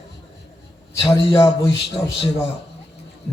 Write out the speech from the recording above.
ছাড়িয়া বৈষ্ণব সেবা।